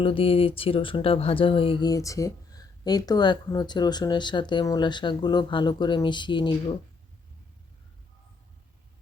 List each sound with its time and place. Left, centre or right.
0.0 s speech: left